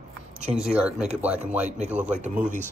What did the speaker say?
Change the art, make it black and white, make it look like the movies.